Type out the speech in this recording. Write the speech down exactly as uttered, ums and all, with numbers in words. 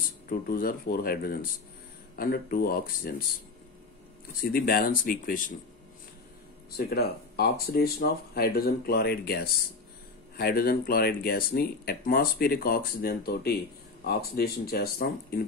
Two twos are four hydrogens and two oxygens. So ఇది balanced equation. So ఇక్కడ oxidation of hydrogen chloride gas, hydrogen chloride గ్యాస్ని atmospheric oxygen తోటి oxidation చేస్తాం. In.